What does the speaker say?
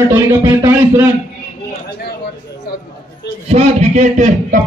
टोली का 45 run, 7 wicket का।